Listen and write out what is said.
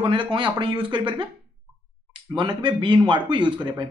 ବନେଇଲେ କ'ଣ ଆପଣ ୟୁଜ୍ କରିପାରିବେ? ମନେ ରଖିବେ, ବିନ୍ ୱାର୍ଡକୁ ୟୁଜ୍ କରିବା ପାଇଁ।